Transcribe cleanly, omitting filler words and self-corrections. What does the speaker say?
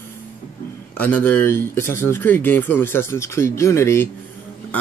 Another Assassin's Creed game from Assassin's Creed Unity.